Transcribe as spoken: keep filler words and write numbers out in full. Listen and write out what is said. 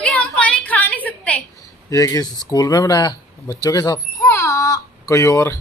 हम पानी खा नहीं सकते। ये किस स्कूल में बनाया बच्चों के साथ? हाँ। कोई और।